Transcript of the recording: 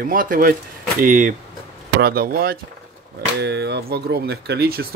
Перематывать и продавать в огромных количествах.